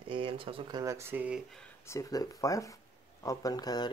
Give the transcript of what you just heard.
In Samsung Galaxy Z Flip 5, open gallery.